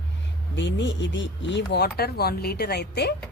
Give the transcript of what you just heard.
దీన్ని ఇది ఈ వాటర్ 1 లీటర్ అయితే.